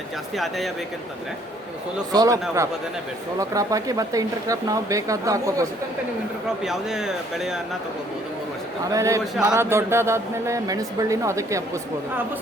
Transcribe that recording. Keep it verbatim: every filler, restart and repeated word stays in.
ಜಾಸ್ತಿ ಆದಾಯ ಬೇಕಂತಂದ್ರೆ ನೀವು solo Solo crop. ಹೋಗೋದೇನೆ best. Solo crop ಹಾಕಿ ಮತ್ತೆ ಇಂಟರ್ ಕ್ರಾಪ್ ನಾವು ಬೇಕಾದ ಹಾಕೋಬೋದು. ತನಕ ನೀವು ಇಂಟರ್ ಕ್ರಾಪ್ ಯಾವುದೇ ಬೆಳೆಯನ್ನ ತಗೋಬಹುದು ಮೂರು ವರ್ಷ ತನಕ. ಆಮೇಲೆ ಮೂರು ವರ್ಷ ಮರ ದೊಡ್ಡದಾದ್ಮೇಲೆ ಮೆಣಸು ಬಳ್ಳಿನೂ ಅದಕ್ಕೆ ಹಬ್ಬಿಸ್ಬೋದು. ಹಾ,.